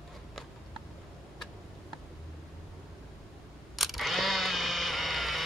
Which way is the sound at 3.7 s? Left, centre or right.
Centre.